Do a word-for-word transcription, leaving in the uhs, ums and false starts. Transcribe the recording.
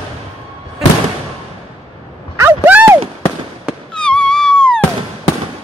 Au, wow!